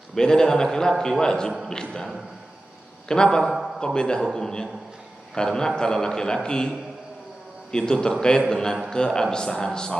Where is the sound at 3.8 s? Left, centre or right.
Centre.